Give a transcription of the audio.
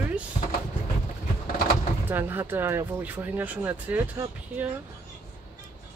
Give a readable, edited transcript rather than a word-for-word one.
Süß. Dann hat er, wo ich vorhin ja schon erzählt habe, hier.